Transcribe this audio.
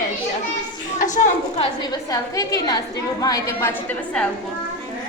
А що вам показує веселка? Який настрій ви маєте, як бачите веселку?